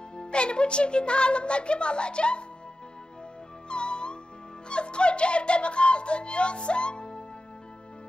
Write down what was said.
Beni bu çirkin halimle kim alacak? Kız koca evde mi kaldın yoksa?